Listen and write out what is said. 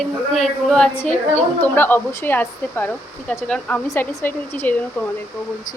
এর মধ্যে এগুলো আছে, এগুলো তোমরা অবশ্যই আসতে পারো, ঠিক আছে? কারণ আমি স্যাটিসফাইড হয়েছি, সেই জন্য তোমাদেরকেও বলছি।